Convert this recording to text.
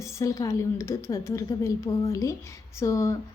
అస్సలు ఖాళీ ఉండదు, త్వర త్వరగా వెళ్ళిపోవాలి. సో.